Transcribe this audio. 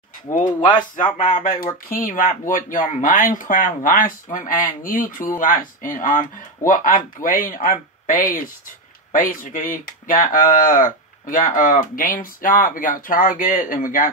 Well, what's up, everybody? We're King Rap with your Minecraft live stream and YouTube live stream. We're upgrading our base. Basically, we got GameStop, we got Target, and we got